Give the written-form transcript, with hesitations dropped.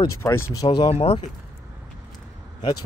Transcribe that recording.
Price themselves out of market. That's